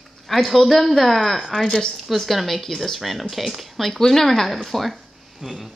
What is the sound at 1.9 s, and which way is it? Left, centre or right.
Speech, centre.